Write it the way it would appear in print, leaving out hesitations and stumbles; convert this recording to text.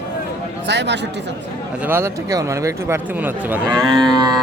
চাই 62 চাচ্ছে। আচ্ছা, বাজারটা কেমন? মানে একটু বাড়তি মনে হচ্ছে বাজার।